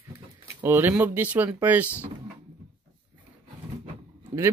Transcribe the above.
Oh, remove this one first.